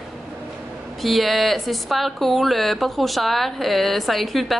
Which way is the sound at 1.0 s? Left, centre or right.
Centre.